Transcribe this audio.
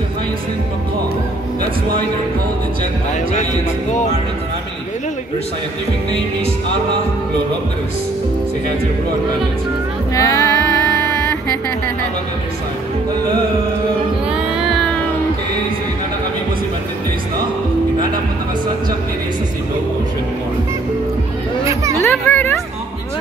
Hyacinth macaw. That's why they're called the gentle giants of the parrot family. Their scientific name is Ara chloropterus. Say hi to everyone, Bandits. Ah. How about the other side? Hello! Okay, so inana kami mo si Bandit guys, no? Inana mo nakasadyak diri sa Cebu Ocean Park. Lover, no?